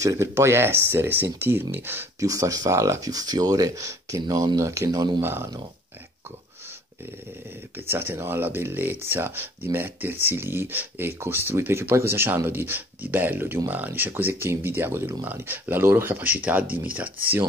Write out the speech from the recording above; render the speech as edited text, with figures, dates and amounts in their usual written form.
Fiore, per poi essere, sentirmi più farfalla, più fiore che non umano. Ecco. Pensate, no, alla bellezza di mettersi lì e costruire, perché poi cosa c'hanno di bello gli umani? Cioè, cos'è che invidiamo degli umani? La loro capacità di imitazione.